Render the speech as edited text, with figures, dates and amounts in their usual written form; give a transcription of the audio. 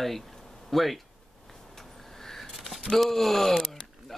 Wait. Ugh.